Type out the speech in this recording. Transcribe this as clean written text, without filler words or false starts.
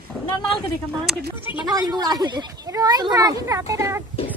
ना माल के देखा, माल के मना नहीं उड़ा दे। रोई भागी राते रात।